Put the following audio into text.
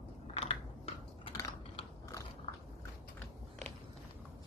(no speech)